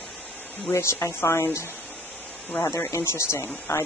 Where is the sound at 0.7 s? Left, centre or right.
Left.